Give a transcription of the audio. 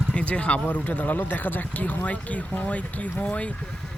এই যে আবার উঠে দাঁড়ালো, দেখা যাক কি হয় কি হয় কি হয়।